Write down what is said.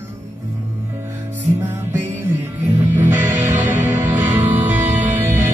See my baby again.